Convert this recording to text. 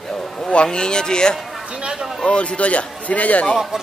Oh, wanginya cuy ya. Oh, di situ aja. Sini aja nih.